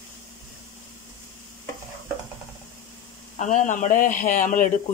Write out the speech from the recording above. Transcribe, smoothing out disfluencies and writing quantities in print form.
അങ്ങനെ നമ്മൾ.